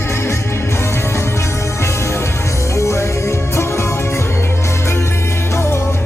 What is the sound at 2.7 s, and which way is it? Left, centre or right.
Music, left.